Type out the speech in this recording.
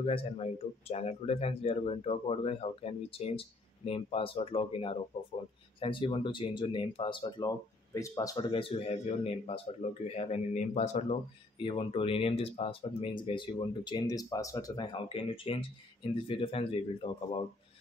Guys, and my YouTube channel. Today friends, we are going to talk about guys how can we change name password lock in our Oppo phone. Since you want to change your name password lock, which password guys you have your name password lock, you have any name password lock, you want to rename this password, means guys you want to change this password. So how can you change? In this video friends, we will talk about.